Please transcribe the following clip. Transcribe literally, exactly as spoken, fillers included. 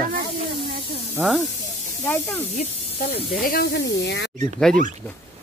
गीत त धेरै गाउँछ नि यहाँ। गाइदिउँ ल।